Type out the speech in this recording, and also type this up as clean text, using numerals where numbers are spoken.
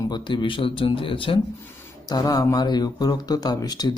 সম্পত্তি বিসর্জন দিয়েছেন, তারা আমার এই উপরোক্ত তাবিজটি।